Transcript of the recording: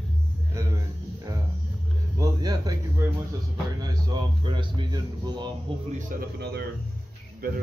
Anyway, yeah. Well, yeah, thank you very much. That's a very nice to meet you, and we'll hopefully set up another better.